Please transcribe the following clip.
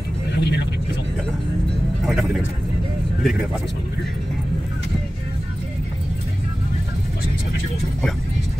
Yeah. I definitely didn't make it. You didn't get it last one. Oh yeah.